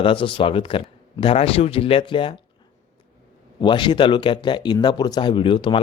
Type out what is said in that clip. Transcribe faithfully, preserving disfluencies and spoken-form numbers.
दादाचं स्वागत कर. धाराशिव जिल्ह्यातल्या वाशी तालुक्यातल्या इंदापूरचा हा व्हिडिओ तुम्हाला.